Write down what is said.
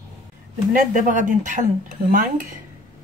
البنات دابا غادي نطحن ال mangue.